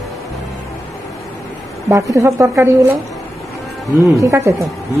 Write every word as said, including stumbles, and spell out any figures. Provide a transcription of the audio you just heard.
বাকি তো সব তরকারিগুলো হুম। ঠিক আছে তো?